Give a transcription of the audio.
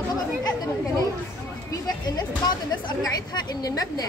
طبعا من أقدم الكنائس. في بقى الناس، بعض الناس ارجعتها ان المبنى.